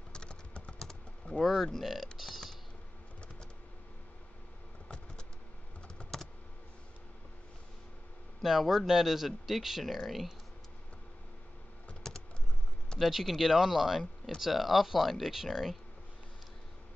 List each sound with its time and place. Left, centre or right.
0.1 s typing: centre
1.4 s speech: centre
2.1 s typing: centre
4.8 s a sound: left
8.4 s speech: centre
12.1 s typing: centre
13.0 s speech: centre